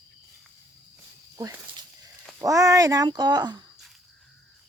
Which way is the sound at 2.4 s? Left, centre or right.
Right.